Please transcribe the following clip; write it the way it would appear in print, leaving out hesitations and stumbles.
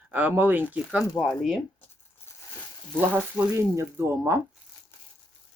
Маленькі конвалії, благословення дома.